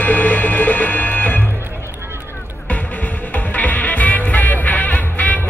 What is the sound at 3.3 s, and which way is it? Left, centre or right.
Music, left.